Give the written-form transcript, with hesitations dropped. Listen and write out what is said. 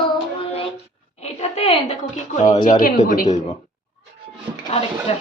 এটাতে দেখো কি করি, চিকেন ভরি। আরেকটা।